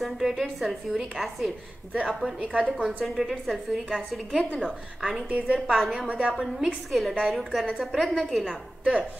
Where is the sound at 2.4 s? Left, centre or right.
Right.